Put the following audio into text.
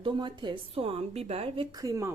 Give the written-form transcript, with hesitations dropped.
Domates, soğan, biber ve kıyma.